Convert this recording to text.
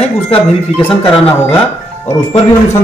है कि उसका वेरिफिकेशन कराना होगा और उस पर भी अनुसंधान।